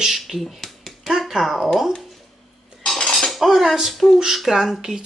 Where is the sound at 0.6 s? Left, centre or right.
Centre.